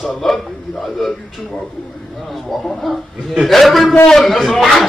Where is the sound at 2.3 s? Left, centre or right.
Centre.